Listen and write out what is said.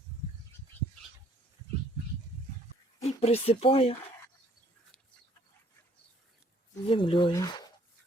І присипаю землею.